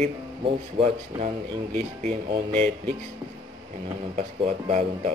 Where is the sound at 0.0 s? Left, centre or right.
Right.